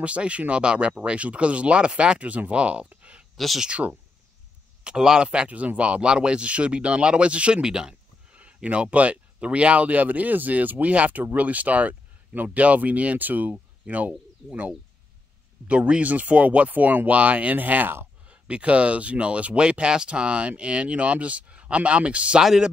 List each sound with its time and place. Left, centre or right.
0.0 s speech: right
3.3 s speech: centre
3.6 s speech: right
4.8 s speech: centre; by 14.1 s right
15.6 s speech: right